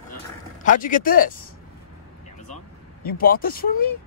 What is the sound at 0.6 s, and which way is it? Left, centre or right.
Speech, left.